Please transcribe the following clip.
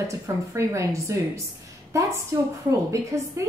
From free-range zoos, that's still cruel because these